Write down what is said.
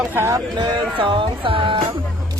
ครับหนึ่งสองสาม